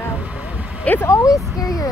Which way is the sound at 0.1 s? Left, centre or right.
Right.